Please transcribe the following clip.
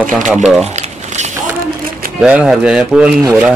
Potong kabel. Dan harganya pun murah.